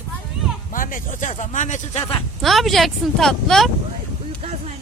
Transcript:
Muhammed o tarafa, Muhammed o tarafa. Ne yapacaksın tatlım? Kuyu kazmayın.